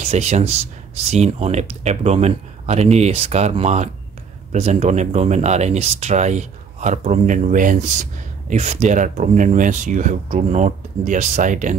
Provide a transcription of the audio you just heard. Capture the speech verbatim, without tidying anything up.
Pulsations seen on ab- abdomen, or any scar mark present on abdomen, or any striae or prominent veins. If there are prominent veins, you have to note their site and.